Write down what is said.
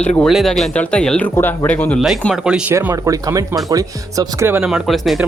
ಎಲ್ರಿಗೂ ಒಳ್ಳೇದಾಗಲಿ ಅಂತ ಹೇಳ್ತಾ, ಎಲ್ಲರೂ ಕೂಡ ವಿಡಿಯೋಗೆ ಒಂದು ಲೈಕ್ ಮಾಡ್ಕೊಳ್ಳಿ, ಶೇರ್ ಮಾಡ್ಕೊಳ್ಳಿ, ಕಮೆಂಟ್ ಮಾಡ್ಕೊಳ್ಳಿ, ಸಬ್ಸ್ಕ್ರೈಬನ್ನು ಮಾಡ್ಕೊಳ್ಳಿ ಸ್ನೇಹಿತರೆ.